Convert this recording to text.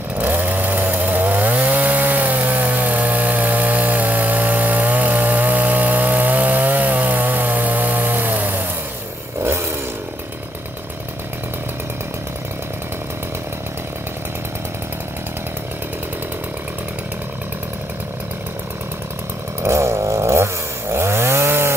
(no speech)